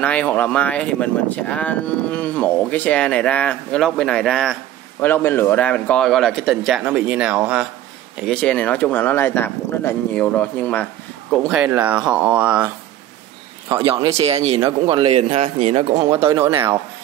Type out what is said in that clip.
Nay hoặc là mai thì mình sẽ mổ cái xe này ra, cái lốc bên này ra, cái lốc bên lửa ra, mình coi coi là cái tình trạng nó bị như nào ha. Thì cái xe này nói chung là nó lai tạp cũng rất là nhiều rồi, nhưng mà cũng hên là họ dọn cái xe nhìn nó cũng còn liền ha, nhìn nó cũng không có tới nỗi nào.